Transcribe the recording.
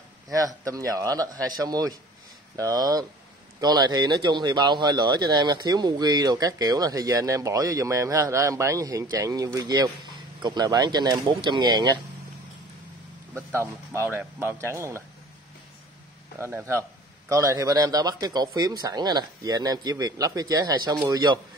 Ha, tôm nhỏ đó, 260. Đó. Con này thì nói chung thì bao hơi lửa cho anh em, thiếu mugi đồ các kiểu này thì về anh em bỏ vô giùm em ha. Đó, em bán như hiện trạng như video. Cục này bán cho anh em 400 ngàn nha. Bích tông bao đẹp, bao trắng luôn nè. Đó, anh em thấy không? Con này thì bên em đã bắt cái cổ phím sẵn rồi nè. Về anh em chỉ việc lắp cái chế 260 vô.